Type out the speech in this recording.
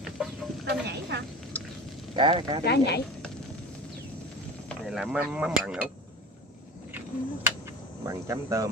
Tôm nhảy hả? Cá nhảy. Này là mắm bằng út. Bằng chấm tôm.